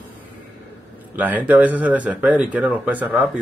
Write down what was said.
La gente a veces se desespera y quiere los peces rápido.